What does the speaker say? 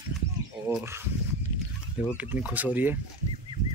और देखो कितनी खुश हो रही है।